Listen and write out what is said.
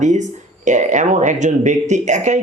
হাদিস, এমন একজন ব্যক্তি একাই।